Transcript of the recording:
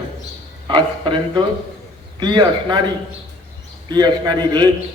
आजपर्यंत ती असणारी रेख.